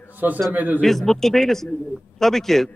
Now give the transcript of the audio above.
Sosyal medya üzerinden. Biz mutlu değiliz. Tabii ki.